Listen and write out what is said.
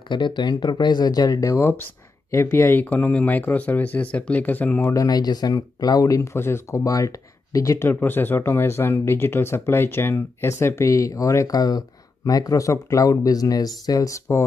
કરીએ તો enterprise agile DevOps, API economy, micro services, application modernization, cloud Infosys Cobalt, digital process automation, digital supply chain, SAP, Oracle, Microsoft Cloud Business, Salesforce.